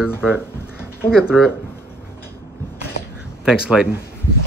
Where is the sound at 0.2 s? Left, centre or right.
Centre.